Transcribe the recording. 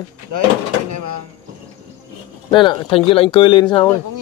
Đấy, thành này mà. Đây là thành kia là anh cơi lên sao ấy?